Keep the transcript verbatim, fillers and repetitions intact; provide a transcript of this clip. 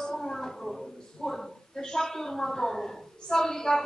Spun un lucru scurt. Deci faptul următorul. S-au ridicat.